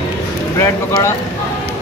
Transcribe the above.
Bread pakora.